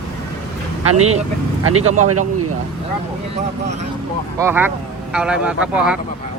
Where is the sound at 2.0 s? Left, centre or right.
Right.